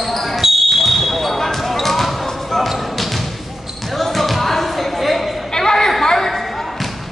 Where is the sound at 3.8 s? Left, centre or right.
Centre.